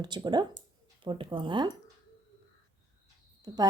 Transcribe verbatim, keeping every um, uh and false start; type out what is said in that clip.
முடிச்சு கூட போட்டுக்கோங்க. இப்போ.